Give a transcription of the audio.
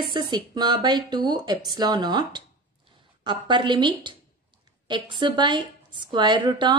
Sigma by 2 epsilon naught, upper limit x by square root.